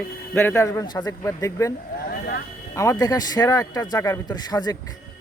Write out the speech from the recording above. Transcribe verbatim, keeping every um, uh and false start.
বেড়াতে আসবেন, সাজেক দেখবেন। আমার দেখা সেরা একটা জায়গার ভিতরে সাজেক।